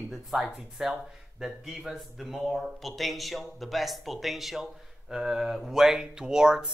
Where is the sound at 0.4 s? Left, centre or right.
Centre.